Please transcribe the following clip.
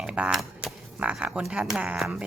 งบ้าง มาค่ะ คนธาตุน้ำ